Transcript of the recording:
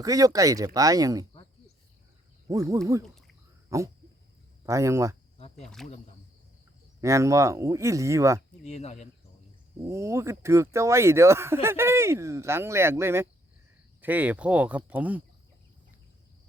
คืออยู่ไกลแต่ปลาหยังนี่ อุ้ยอุ้ยอุ้ย เอ้า ปลาหยังวะ ปลาแต้มหูดำ แม่นบ่อู้อีหลีวะ ๆนี่ดีเนาะเห็นโตอยู่ อู้ก็ถือกแตะไว้เด้อ หลังแรกเลยไหม เท่พ่อครับผม